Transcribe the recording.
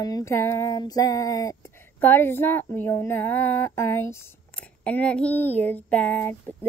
Sometimes that God is not real nice and that he is bad, but